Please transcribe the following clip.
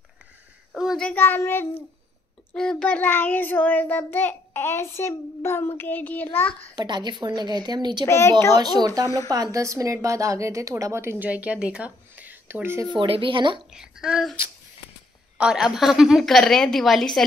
मुझे कान में पटाखे छोड़ थे, ऐसे बम के ढीला। पटाखे फोड़ने गए थे हम नीचे, पर बहुत शोर था। हम लोग 5-10 मिनट बाद आ गए थे, थोड़ा बहुत एंजॉय किया, देखा, थोड़े से फोड़े भी है ना। हाँ। और अब हम कर रहे हैं दिवाली।